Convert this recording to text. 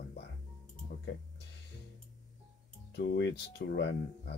1 bar. Okay, to it to run.